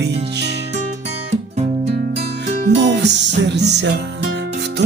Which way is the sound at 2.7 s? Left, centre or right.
Right.